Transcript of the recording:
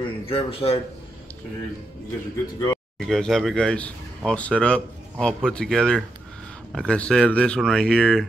On your driver's side, so you guys are good to go. You guys have it, guys, all set up, all put together. Like I said, this one right here.